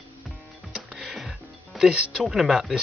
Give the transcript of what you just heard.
Talking about this